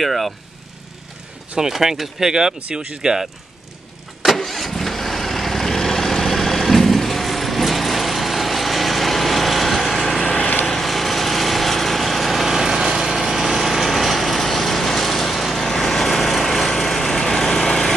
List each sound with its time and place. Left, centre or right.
0.0 s speech: centre
1.6 s speech: centre
4.2 s vehicle: centre
10.2 s vehicle: left
10.6 s lawn mower: centre